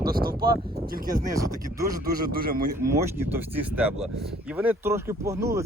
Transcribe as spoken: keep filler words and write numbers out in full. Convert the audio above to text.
До стовпа, тільки знизу такі дуже-дуже дуже мощні товсті стебла. І вони трошки погнулися.